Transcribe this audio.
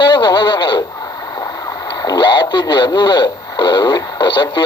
സഭകൾ ജാതിക്ക് എന്ത് പ്രസക്തി?